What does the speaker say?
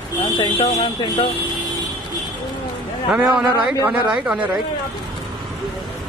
Ma'am center, ma'am center. Ma'am, here on your right, on your right, on your right.